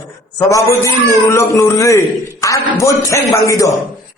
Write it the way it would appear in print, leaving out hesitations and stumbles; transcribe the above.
সভাপতি নুরুল হক নুররে আর বই ঠ্যাং ভাঙ্গি দাও।